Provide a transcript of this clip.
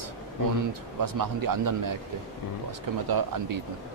und was machen die anderen Märkte, was können wir da anbieten.